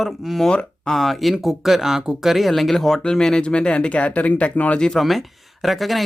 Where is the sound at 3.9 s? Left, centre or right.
Left.